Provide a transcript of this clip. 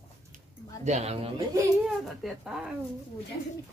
Jangan ngambil. Iya, tak tidak tahu. Udah sih.